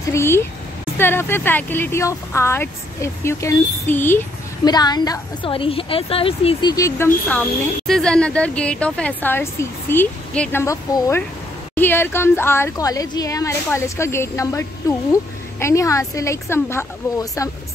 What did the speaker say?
3। इस तरफ है faculty of arts, if you can see Miranda, sorry SRCC के एकदम सामने। This is another gate of SRCC, gate number 4। Here comes our college, ये है हमारे कॉलेज का gate number 2। And यहाँ से लाइक वो।